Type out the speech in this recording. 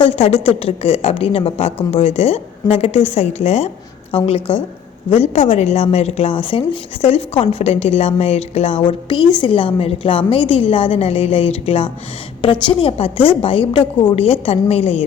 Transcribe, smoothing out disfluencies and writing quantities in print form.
தடுத்துட்ருக்கு அப்படின்னு நம்ம பார்க்கும்பொழுது, நெகட்டிவ் சைடில் அவங்களுக்கு will power இல்லாமல் இருக்கலாம், செல்ஃப் கான்ஃபிடென்ட் இல்லாமல் இருக்கலாம், ஒரு பீஸ் இல்லாமல் இருக்கலாம், அமைதி இல்லாத நிலையில் இருக்கலாம், பிரச்சனையை பார்த்து பயப்படக்கூடிய தன்மையில்.